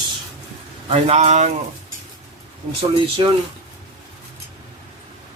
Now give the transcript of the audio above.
Ay ng insulation.